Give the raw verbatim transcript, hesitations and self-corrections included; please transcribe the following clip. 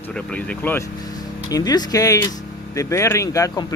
To replace the clutch. In this case, the bearing got completely.